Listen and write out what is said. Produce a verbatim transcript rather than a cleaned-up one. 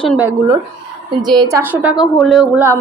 ব্যাগগুলোর, যে চারশো টাকা হলে ওগুলো।